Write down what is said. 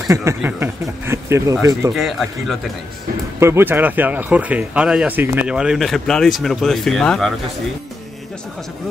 De los libros. Así Cierto, cierto. Que aquí lo tenéis. Pues muchas gracias, Jorge. Ahora ya sí me llevaré un ejemplar y si me lo puedes firmar. Bien, claro que sí. Yo soy José Cruz.